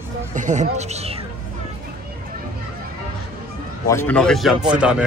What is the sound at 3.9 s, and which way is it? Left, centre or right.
Speech, centre.